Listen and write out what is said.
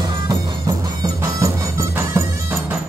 (no speech)